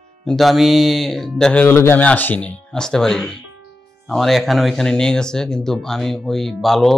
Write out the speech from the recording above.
কিন্তু আমি দেখা গেলো কি আমি আসিনি, আসতে পারিনি। আমার এখানে ওইখানে নিয়ে গেছে, কিন্তু আমি ওই ভালো।